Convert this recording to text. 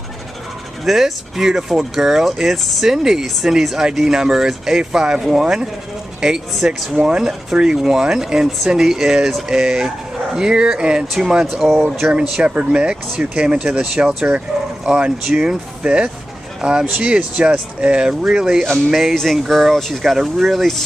This beautiful girl is Cindy. Cindy's ID number is A5186131, and Cindy is a year and 2 months old German Shepherd mix who came into the shelter on June 5th. She is just a really amazing girl. She's got a really